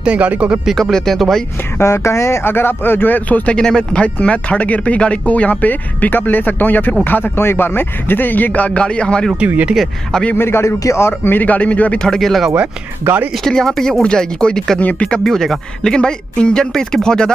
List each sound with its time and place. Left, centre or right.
0.0 s speech: right
0.7 s speech: centre
1.8 s speech: left
3.5 s speech: centre; by 7.3 s left
7.3 s speech: left; by 9.3 s centre
10.3 s speech: left
12.0 s speech: centre
13.0 s speech: right
13.4 s speech: centre
14.8 s speech: left
15.0 s speech: centre